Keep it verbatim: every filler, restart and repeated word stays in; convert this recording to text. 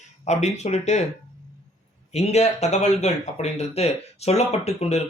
அப்படின்னு சொல்லிட்டு இங்க தகவல்கள் அப்படின்றது சொல்லப்பட்டு கொண்டிருக்கு.